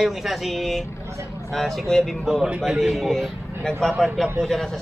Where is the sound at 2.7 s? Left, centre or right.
Centre.